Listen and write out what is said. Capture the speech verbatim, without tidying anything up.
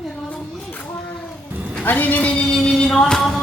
อันนี้นี่นี่นี่นี่นอนนอน